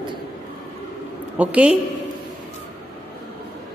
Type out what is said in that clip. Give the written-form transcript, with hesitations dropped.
Okay.